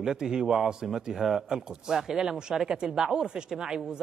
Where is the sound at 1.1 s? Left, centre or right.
Centre.